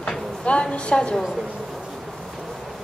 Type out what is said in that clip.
ガーニシャ城。